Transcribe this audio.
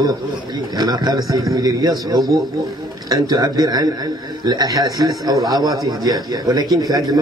كما قال السيد المدير يصعب أن تعبر عن الأحاسيس أو العواطف ديالك، ولكن في هذا.